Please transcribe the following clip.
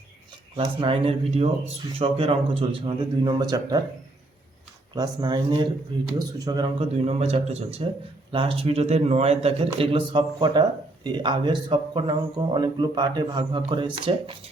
Class 9-এর video সূচকের অঙ্ক চলছে আমাদের 2 নম্বর চ্যাপ্টার। ক্লাস 9-এর ভিডিও সূচকের অঙ্ক 2 নম্বর চ্যাপ্টার চলছে। লাস্ট ভিডিওতে 9 দাগের এগুলো সব কটা, এই আগের সব কটা অঙ্ক অনেকগুলো পার্টে ভাগ ভাগ করে এসছে।